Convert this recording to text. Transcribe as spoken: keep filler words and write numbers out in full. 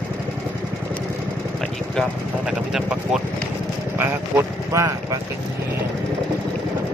ปลาอีกำทางนั้นก็มีแต่ปลากด ปลากดว่าปลากระเงียง